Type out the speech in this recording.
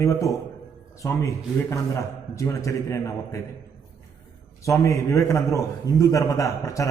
ಇವತ್ತು ಸ್ವಾಮಿ ವಿವೇಕಾನಂದರ ಜೀವನ ಚರಿತ್ರೆಯನ್ನು ಓದ್ತಾ ಇದ್ದೆ. ಸ್ವಾಮಿ ವಿವೇಕಾನಂದರು ಹಿಂದೂ ಧರ್ಮದ ಪ್ರಚಾರ.